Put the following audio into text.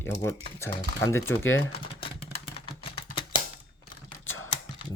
요거 자, 반대쪽에 자,